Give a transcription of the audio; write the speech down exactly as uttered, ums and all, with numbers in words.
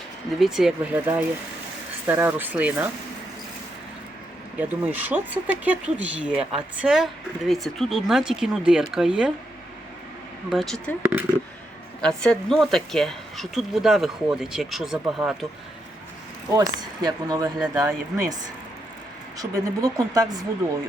Дивіться, як виглядає стара рослина. Я думаю, що це таке тут є? А це, дивіться, тут одна тільки нудирка є. Бачите? А це дно таке, що тут вода виходить, якщо забагато. Ось як воно виглядає вниз, щоб не було контакт з водою.